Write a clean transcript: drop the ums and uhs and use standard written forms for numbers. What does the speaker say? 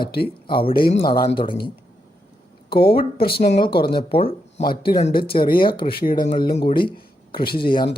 മാറ്റി അവിടെയും നടാൻ തുടങ്ങി. കോവിഡ് പ്രശ്നങ്ങൾ കുറഞ്ഞപ്പോൾ മറ്റ് രണ്ട് ചെറിയ കൃഷിയിടങ്ങളിലും കൂടി കൃഷി ചെയ്യാൻ.